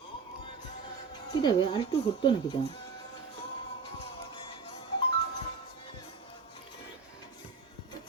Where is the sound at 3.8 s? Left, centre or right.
Centre.